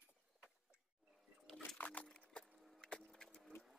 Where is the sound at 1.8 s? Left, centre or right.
Left.